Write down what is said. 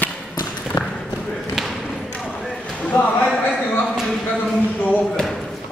Da, aiztiek 8 gadam mums to.